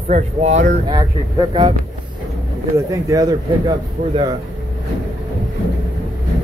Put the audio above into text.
Fresh water actually pickup, because I think the other pickups for the